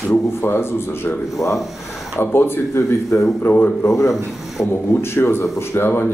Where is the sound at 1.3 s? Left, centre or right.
Left.